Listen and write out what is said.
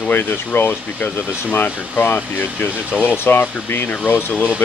The way this roasts because of the Sumatran coffee, it's a little softer bean. It roasts a little bit.